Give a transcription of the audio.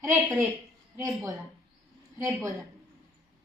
రేపు రేపు రేపు పోదాం, రేపు పోదాం.